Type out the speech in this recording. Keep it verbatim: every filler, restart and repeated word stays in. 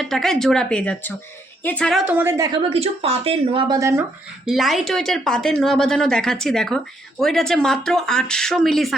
টাকায় জোড়া পেয়ে যাচ্ছ। এছাড়াও তোমাদের দেখাবো কিছু পাতের নোয়া বাঁধানো, লাইট ওয়েটের পাতের নোয়া বাঁধানো দেখাচ্ছি। দেখো, ওয়েট আছে মাত্র আটশো মিলি।